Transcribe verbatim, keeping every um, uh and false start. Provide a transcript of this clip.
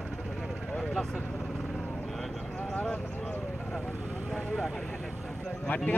మట్టి.